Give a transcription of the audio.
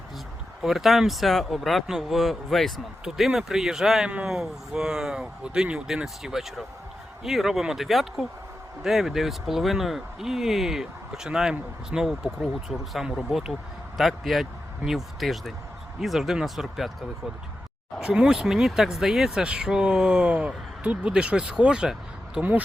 Повертаємося обратно в Вейсман. Туди ми приїжджаємо в годині 11 вечора. І робимо дев'ятку, 9, 9,5 і починаємо знову по кругу цю саму роботу, так 5 днів в тиждень. І завжди в нас 45-ка виходить. Чомусь мені так здається, що тут буде щось схоже, тому.